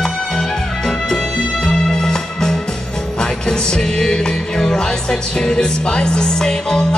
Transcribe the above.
I can see it in your eyes that you despise the same old.